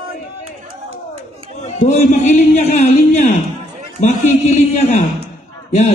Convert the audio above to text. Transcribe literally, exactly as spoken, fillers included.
Boy, makilinya ka, linya. Makikilinya ka. Yan.